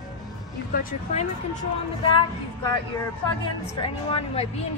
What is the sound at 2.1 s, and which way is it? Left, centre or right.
Speech, centre.